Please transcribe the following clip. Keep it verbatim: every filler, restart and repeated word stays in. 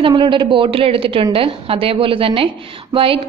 നമ്മളിവിടെ ഒരു ബോട്ടിൽ എടുത്തിട്ടുണ്ട്. അതേപോലെ തന്നെ വൈറ്റ്